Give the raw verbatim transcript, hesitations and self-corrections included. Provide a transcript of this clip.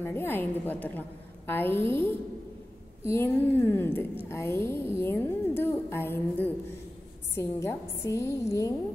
முன்னாடி ஐந்து பார்த்துடலாம். ஐ இந்து, ஐ இந்து ஐந்து. சிங்கம் சி இங்.